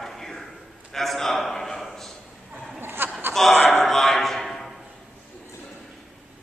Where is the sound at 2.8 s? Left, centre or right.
Right.